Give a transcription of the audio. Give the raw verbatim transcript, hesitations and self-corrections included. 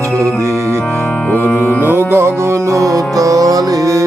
ছবি অরুণ গগন তলে।